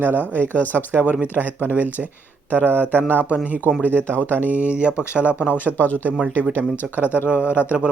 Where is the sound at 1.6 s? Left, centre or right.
Right.